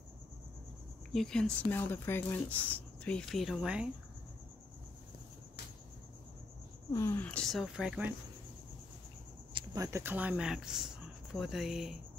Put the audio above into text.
You can smell the fragrance 3 feet away. So fragrant. But the climax for the